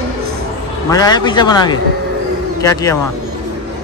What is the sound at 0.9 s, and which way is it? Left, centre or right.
Speech, centre.